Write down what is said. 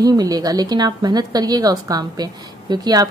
मिलेगा, लेकिन आप मेहनत करिएगा उस काम पे, क्योंकि आप।